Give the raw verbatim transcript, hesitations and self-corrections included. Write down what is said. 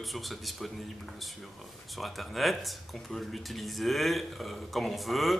Source est disponible sur, sur Internet, qu'on peut l'utiliser euh, comme on veut.